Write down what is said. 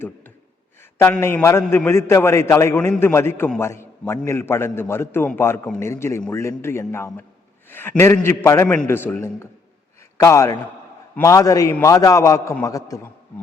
தொட்டு தன்னை மறந்து மிதித்தவரை தலைகுனிந்து மதிக்கும் வரை மண்ணில் படர்ந்து மருத்துவம் பார்க்கும் நெருஞ்சிலை முள்ளென்று எண்ணாமல் நெருஞ்சி பழமென்று சொல்லுங்கள். காரணம், மாதரை மாதாவாக்கும் மகத்துவம்.